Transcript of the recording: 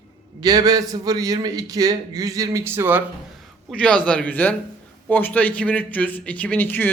GB022 122'si var. Bu cihazlar güzel. Bosch'ta 2300, 2200.